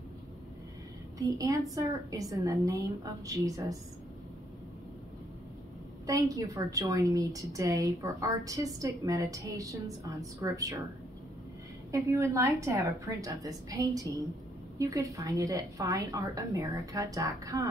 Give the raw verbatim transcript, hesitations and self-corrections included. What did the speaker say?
The answer is in the name of Jesus. Thank you for joining me today for Artistic Meditations on Scripture. If you would like to have a print of this painting, you could find it at fine art america dot com.